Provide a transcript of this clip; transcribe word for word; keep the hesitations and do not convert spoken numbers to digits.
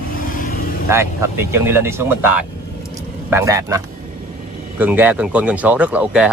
Đây, hộp tiền chân đi lên đi xuống bên tài, bàn đạp nè, cần ga, cần côn, cần số rất là ok.